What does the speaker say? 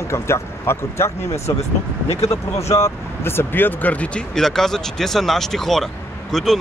Към тях. Ако тях не им е съвестно, нека да продължават да се бият в гърдите и да казват, че те са нашите хора, които